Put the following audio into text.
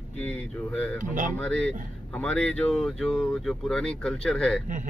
की जो है हमारे जो जो जो पुरानी कल्चर है।